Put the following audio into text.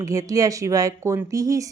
घेतल्याशिवाय कोणतीही.